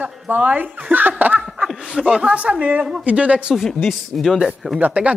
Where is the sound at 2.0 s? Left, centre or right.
Centre.